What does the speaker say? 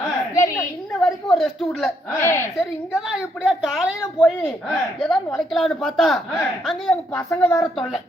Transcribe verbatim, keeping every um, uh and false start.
சரி. இன்ன வரைக்கும் ஒரு ரெஸ்ட் விடல. சரி, இங்கதான் இப்படியா காலையில போய் ஏதாவது நுழைக்கலாம்னு பார்த்தா அங்க எங்க பசங்க வேற தொல்லை.